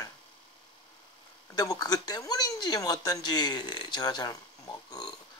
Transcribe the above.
근데 뭐 그것 때문인지 뭐 어떤지 제가 잘 뭐 그.